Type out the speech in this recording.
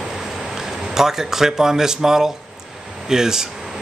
Pocket clip on this model is